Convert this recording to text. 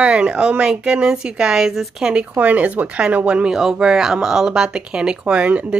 Oh my goodness, you guys, this candy corn is what kind of won me over. I'm all about the candy corn.